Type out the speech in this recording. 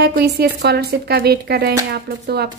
है कोई सी स्कॉलरशिप का वेट कर रहे हैं आप लोग, तो आप।